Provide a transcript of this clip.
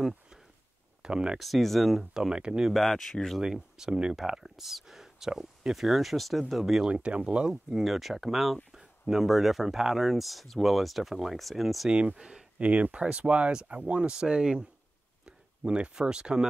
Come next season, they'll make a new batch, usually some new patterns. So if you're interested, there'll be a link down below. You can go check them out. A number of different patterns, as well as different lengths inseam. And price-wise, I want to say when they first come